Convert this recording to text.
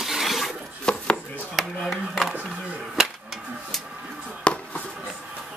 You guys counted all these boxes already? I don't think so.